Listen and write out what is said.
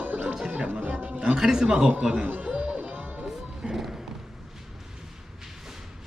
난 체질이 안 맞아. 난 카리스마가 없거든.